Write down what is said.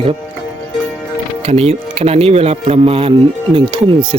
ครับ ขณะนี้เวลาประมาณ1 ทุ่ม